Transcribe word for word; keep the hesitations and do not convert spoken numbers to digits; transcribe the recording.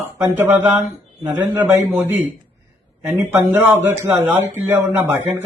पंतप्रधान नरेंद्रभाई मोदी यांनी पंधरा ऑगस्टला लाल किल्ल्यावरनं भाषण.